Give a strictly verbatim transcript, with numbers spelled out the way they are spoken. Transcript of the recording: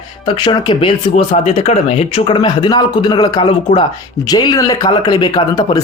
ತಕ್ಷಣಕ್ಕೆ ಬೇಲ್ ಸಿಗುವ ಸಾಧ್ಯತೆ ಕಡಿಮೆ. ಹೆಚ್ಚು ಕಡಿಮೆ ಹದಿನಾಲ್ಕು ದಿನಗಳ ಕಾಲವೂ ಕೂಡ ಜೈಲಿನಲ್ಲೇ ಕಾಲ ಕಳಿಬೇಕಾದಂಥ ಪರಿಸ್ಥಿತಿ.